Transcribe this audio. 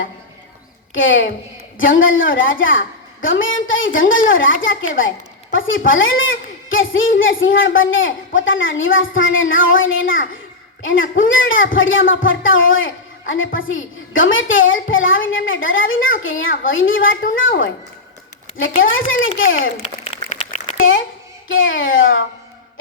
કે જંગલનો રાજા ગમે એમ તો એ જંગલનો રાજા કહેવાય. પછી ભલે ને કે સિંહ ને સિંહણ બંને પોતાના નિવાસ સ્થાને ના હોય ને એના એના કુંજરડા ફળિયામાં ફરતા હોય અને પછી ગમે તે હેલફેલ આવીને એમને ડરાવી ના કે અહીંયા વયની વાટું ના હોય. એટલે કહેવાય છે ને કે.